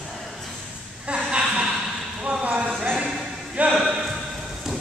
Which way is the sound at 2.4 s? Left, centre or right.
Right.